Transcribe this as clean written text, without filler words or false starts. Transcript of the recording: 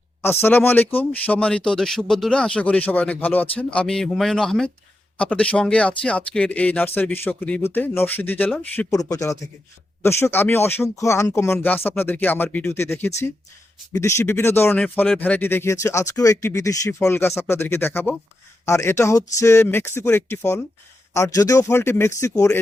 আসসালামু আলাইকুম সম্মানিত দর্শক বন্ধুরা, আশা করি সবাই অনেক ভালো আছেন। আমি হুমায়ুন আহমেদ আপনাদের সঙ্গে আছি আজকের এই নার্সারি বিষয়ক রিভিউতে নরসিংদী জেলার শিবপুর উপজেলা থেকে। দর্শক, আমি অসংখ্য আনকমন গাছ আপনাদেরকে আমার ভিডিওতে দেখেছি, বিদেশি বিভিন্ন ধরনের ফলের ভ্যারাইটি দেখিয়েছি। আজকেও একটি বিদেশি ফল গাছ আপনাদেরকে দেখাবো। আর এটা হচ্ছে মেক্সিকোর একটি ফল। আর যদিও ফলটি মেক্সিকোর,